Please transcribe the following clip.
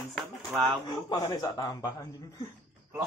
Lawu. Makane sak tambah anjing.